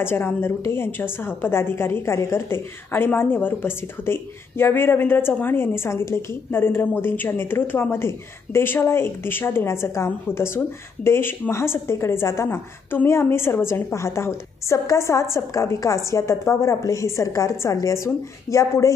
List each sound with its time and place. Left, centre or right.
0.0 s a woman's voice: left